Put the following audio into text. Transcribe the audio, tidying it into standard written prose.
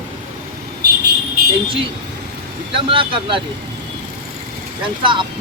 त्यांची विटंबना करणारे, त्यांचा अपमान.